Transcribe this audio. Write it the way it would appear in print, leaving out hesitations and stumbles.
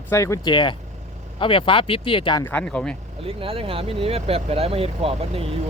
ใส่กุญแจ เอาแบบฝาปิดที่อาจารย์ขันเขาไหม อลิกนะจังหามินิแม่แป๊บก็ได้มาเฮ็ดขอบมันยังอยู่